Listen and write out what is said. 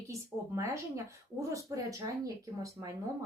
Якісь обмеження у розпоряджанні якимось майном.